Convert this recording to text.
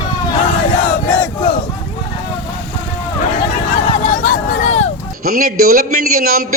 हमने डेवलपमेंट के नाम पे।